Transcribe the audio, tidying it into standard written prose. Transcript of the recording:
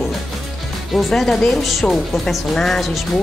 Um verdadeiro show com personagens,